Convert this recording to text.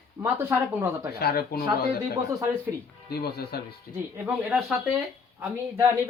মাত্র 15,500 টাকা। 15,500 সাথে 2 বছর সার্ভিস ফ্রি। 2 বছর সার্ভিস। জি, এবং এটার সাথে আমি যারা নেবেন।